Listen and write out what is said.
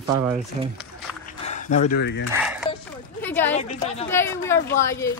5 out of 10. Never do it again. Hey guys, today we are vlogging.